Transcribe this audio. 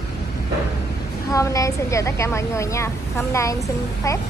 Hôm nay xin chào tất cả mọi người nha. Hôm nay em xin phép.